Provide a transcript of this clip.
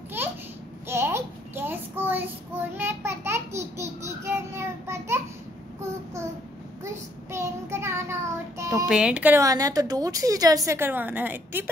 के स्कूल में पता टीचर ने पता कुछ पेंट कराना होता है। तो पेंट करवाना है तो दूध सीजर से करवाना है, इतनी।